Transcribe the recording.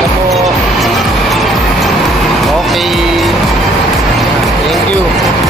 Po. Okay. Thank you.